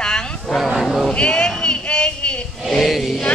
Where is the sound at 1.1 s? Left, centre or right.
Left.